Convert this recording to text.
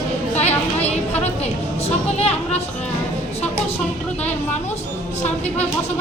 তাই আমরা এই ভারতে সকলে আমরা সকল সম্প্রদায়ের মানুষ শান্তিভাবে বসবাস।